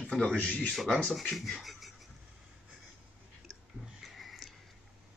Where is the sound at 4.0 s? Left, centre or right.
Centre.